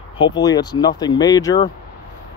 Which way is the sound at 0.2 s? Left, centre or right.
Centre.